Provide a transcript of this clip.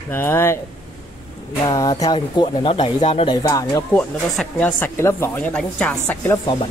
Đấy. Là theo hình cuộn này nó đẩy ra nó đẩy vào, nó cuộn nó sạch nhá, sạch cái lớp vỏ nhá, đánh trà sạch cái lớp vỏ bẩn.